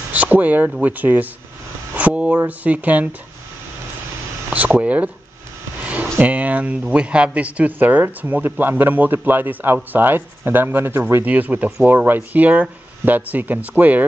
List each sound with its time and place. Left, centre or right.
0.1 s speech: right
4.5 s speech: centre
5.9 s a sound: right
6.9 s speech: centre; by 11.2 s right
11.2 s speech: right